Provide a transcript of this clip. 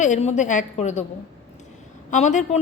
এর মধ্যে অ্যাড করে দেবো। আমাদের।